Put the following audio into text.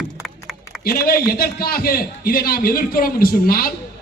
எனவே எதற்காக இதை நாம் எதிர்க்கிறோம் என்று சொன்னால்,